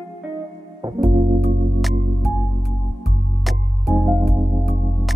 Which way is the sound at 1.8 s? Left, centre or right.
Centre.